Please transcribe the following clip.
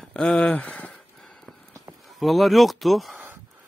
Buralar yoktu.